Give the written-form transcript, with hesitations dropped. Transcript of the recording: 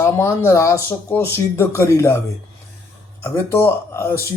સામાન રાસકો સિદ્ધ કરી લાવે. હવે તો.